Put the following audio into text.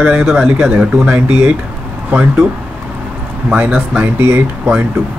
करेंगे तो वैल्यू क्या आ जाएगा, 298.2 माइनस 98.2।